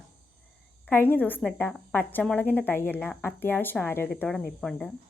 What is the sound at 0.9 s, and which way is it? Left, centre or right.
A woman's voice, left.